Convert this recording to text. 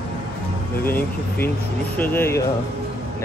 ببینیم که فیلم شروع شده یا.